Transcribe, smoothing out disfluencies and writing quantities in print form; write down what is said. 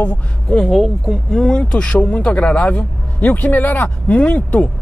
Com um ronco muito show, muito agradável. E o que melhora muito